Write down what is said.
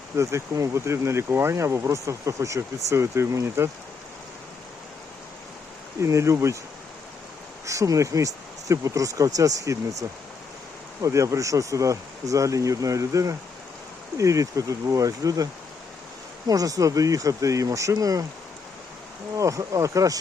Для тих, кому потрібне лікування, або просто хто хоче підсилити імунітет і не любить шумних місць типу Трускавця, Східниця. От я прийшов сюди, взагалі ні одної людини. І рідко тут бувають люди. Можна сюди доїхати і машиною, а краще.